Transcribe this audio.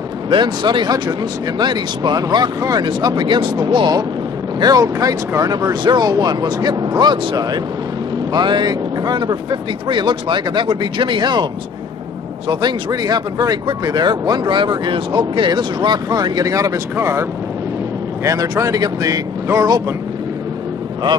Then Sonny Hutchins in 90 spun. Rock Harn is up against the wall. Harold Kite's car, number 01, was hit broadside by car number 53, it looks like, and that would be Jimmy Helms. So things really happened very quickly there. One driver is okay. This is Rock Harn getting out of his car, and they're trying to get the door open of